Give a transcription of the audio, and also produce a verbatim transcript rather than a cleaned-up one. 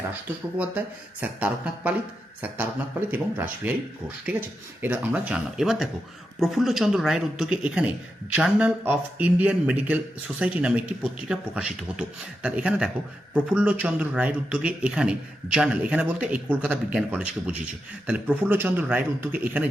Ashutosh Mukhopadhyay, sir Taraknath Palit, sir Taraknath Palit এবং রাসবিহারী ঘোষ, ঠিক আছে? এটা আমরা জানলাম। এবার দেখো, প্রফুল্লচন্দ্র রায়ের উদ্যোগে এখানে Journal of Indian Medical Society নামে একটি পত্রিকা প্রকাশিত হতো। তাহলে এখানে দেখো, প্রফুল্লচন্দ্র রায়ের উদ্যোগে এখানে জার্নাল, এখানে বলতে এই কলকাতা বিজ্ঞান কলেজকে বুঝিয়েছে। তাহলে প্রফুল্লচন্দ্র রায়ের উদ্যোগে এখানে।